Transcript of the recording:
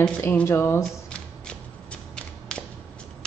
Angels.